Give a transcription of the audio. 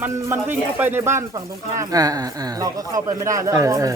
มันวิ่งเข้าไปในบ้านฝั่งตรงข้าม เราก็เข้าไปไม่ได้แล้ว เออ เพราะมัน